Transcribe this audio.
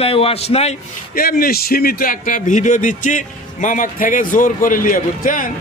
নাই, ওয়াশ নাই, এমনি সীমিত একটা ভিডিও দিচ্ছি মামার থেকে জোর করে নিয়ে, বুঝছেন?